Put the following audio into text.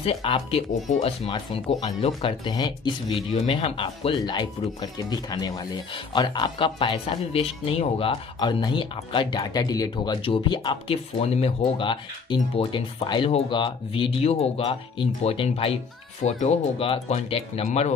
से आपके Oppo smartphone को अनलॉक करते हैं, इस वीडियो में हम आपको लाइव प्रूफ करके दिखाने वाले हैं। और आपका पैसा भी वेस्ट नहीं होगा और नहीं आपका डाटा डिलीट होगा। जो भी आपके फ़ोन में होगा, इंपॉर्टेंट फाइल होगा, वीडियो होगा, इंपॉर्टेंट भाई फोटो होगा, कॉन्टैक्ट नंबर।